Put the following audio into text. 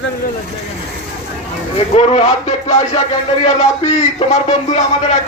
গরুর হাট দেখতে আইসা গেন্ডারিয়া রাব্বি, তোমার বন্ধুরা আমাদের।